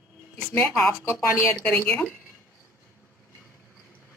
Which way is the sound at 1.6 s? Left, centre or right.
Centre.